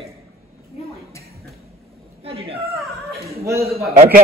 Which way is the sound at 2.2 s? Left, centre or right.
Right.